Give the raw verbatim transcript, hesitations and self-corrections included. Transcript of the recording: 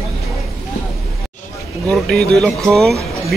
গরুটি দুই লক্ষ।